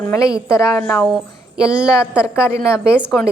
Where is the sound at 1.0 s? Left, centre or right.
Centre.